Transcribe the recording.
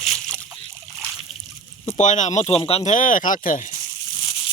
คือปล่อยน้ำมาท่วมกันแท้คักแท้